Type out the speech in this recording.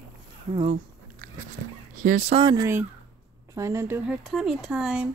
Oh, here's Audrey trying to do her tummy time.